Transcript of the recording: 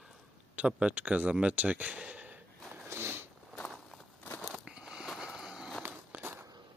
Czapeczka, zameczek.